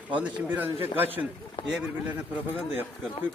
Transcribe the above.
Onun için bir an önce kaçın diye birbirlerine propaganda yaptıkları Türk.